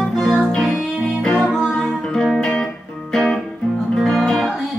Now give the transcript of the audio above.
Felt pain in a while. A poor little.